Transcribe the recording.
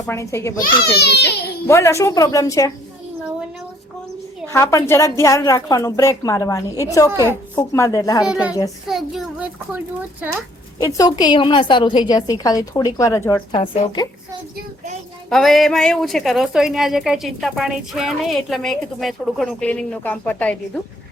પાણી થઈ ગયા, બધું થઈ ગયું છે. બોલો, શું પ્રોબ્લેમ છે? When I was going here. હા, પણ જરાક ધ્યાન રાખવાનું, બ્રેક મારવાની. It's okay, ફૂંક માર દે એટલે સારું થઈ જશે. So do with cold water. It's okay, હમણાં સારું થઈ જશે, ખાલી થોડીક વાર જ હર્ટ થશે, ઓકે? So do હવે એમાં એવું છે કે રસોઈની આજે કાંઈ ચિંતા પાણી છે નહીં, એટલે મેં કીધું મેં થોડું ઘણું ક્લિનિંગનું કામ પતાવી દીધું.